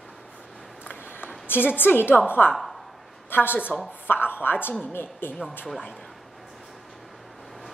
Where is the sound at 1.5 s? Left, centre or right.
Left.